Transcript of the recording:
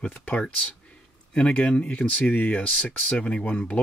with the parts. And again, you can see the 671 blow.